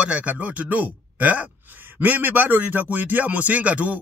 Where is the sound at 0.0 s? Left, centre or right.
Right.